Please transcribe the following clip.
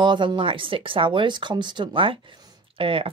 More than like 6 hours constantly. I've